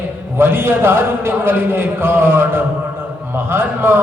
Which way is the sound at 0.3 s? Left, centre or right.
Right.